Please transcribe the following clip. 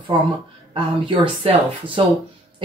From yourself. So.